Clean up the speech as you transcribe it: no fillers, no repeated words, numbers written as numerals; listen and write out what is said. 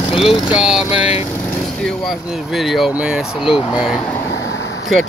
Salute y'all, man. You still watching this video, man. Salute, man. Cut.